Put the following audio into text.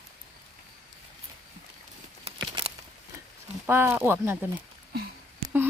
สองป้าอวบขนาดตัวนี้